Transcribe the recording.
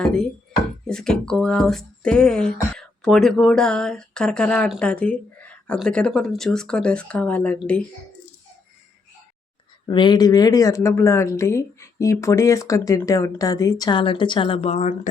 ఇసుక ఎక్కువగా వస్తే పొడి కూడా కరకర అంటుంది. అందుకని మనం చూసుకొని వేసుకోవాలండి. వేడి వేడి అన్నంలో అండి ఈ పొడి వేసుకొని తింటే ఉంటుంది, చాలా అంటే చాలా బాగుంటుంది.